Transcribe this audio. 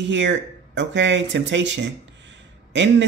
Here, okay, temptation. In